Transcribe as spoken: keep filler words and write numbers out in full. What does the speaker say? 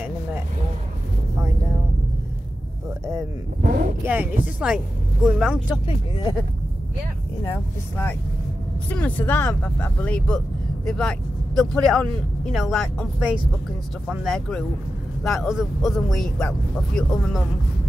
In a minute, we'll find out. But um, yeah, it's just like going round shopping, you know. Yeah. You know, just like similar to that, I, I believe. But they've like they'll put it on, you know, like on Facebook and stuff on their group, like other other week, well, a few other month.